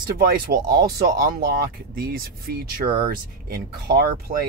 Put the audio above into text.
This device will also unlock these features in CarPlay.